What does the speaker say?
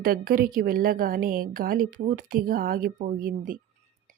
దగ్గరికి వెళ్ళగానే గాలి పూర్తిగా ఆగిపోయింది.